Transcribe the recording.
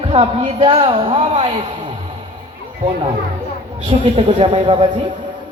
খাবিয়ে যাও। হ্যাঁ মা, এসো। প্রণাম। সুখী থেকো জামাই বাবাজি।